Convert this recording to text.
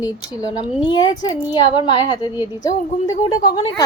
নিচ্ছিল না, নিয়েছে, নিয়ে আবার মায়ের হাতে দিয়ে দিচ্ছে। ও ঘুম থেকে উঠে কখনোই।